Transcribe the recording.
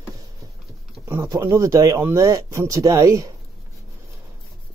And I'll put another date on there from today.